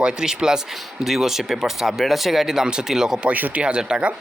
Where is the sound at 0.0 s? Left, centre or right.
Centre.